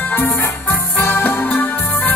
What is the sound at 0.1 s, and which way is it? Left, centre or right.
Music, left.